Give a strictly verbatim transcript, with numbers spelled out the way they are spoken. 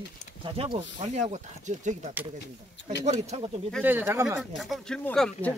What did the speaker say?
자재하고 관리하고 다 저, 저기 다 들어가 있습니다. 그렇게 참고 좀 해주세요. 네, 잠깐만. 잠깐 질문. 그럼.